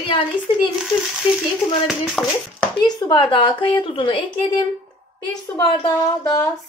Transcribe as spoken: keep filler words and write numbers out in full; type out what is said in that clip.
Yani istediğiniz tür sirkeyi kullanabilirsiniz. Bir su bardağı kaya tuzunu ekledim. Bir su bardağı da